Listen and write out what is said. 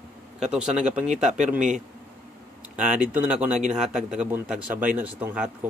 Katong sa nagapangita pirmi, didto na nako na ginahatag taga buntag sabay na sa tong hot.